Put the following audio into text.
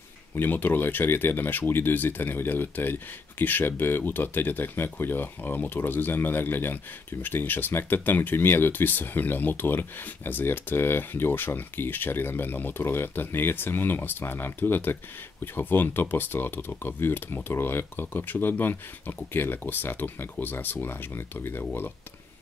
Ugye a motorolaj cserét érdemes úgy időzíteni, hogy előtte egy kisebb utat tegyetek meg, hogy a motor az üzemmeleg legyen, úgyhogy most én is ezt megtettem, úgyhogy mielőtt visszahűlne a motor, ezért gyorsan ki is cserélem benne a motorolajat. Tehát még egyszer mondom, azt várnám tőletek, hogy ha van tapasztalatotok a Würth motorolajakkal kapcsolatban, akkor kérlek, osszátok meg hozzászólásban itt a videó alatt.